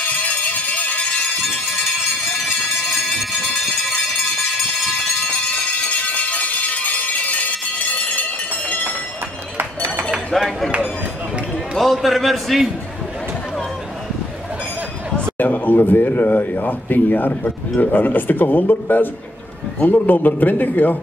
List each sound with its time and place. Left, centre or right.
0.6 s music: left
5.9 s music: left
8.2 s a sound: left
10.3 s a sound: centre
11.8 s a man's voice: centre
15.3 s a man's voice: left